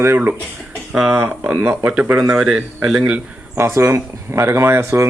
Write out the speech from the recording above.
ഉള്ളൂ. ഒറ്റപ്പെടുന്നവരെ അല്ലെങ്കിൽ അസുഖം, മാരകമായ അസുഖം.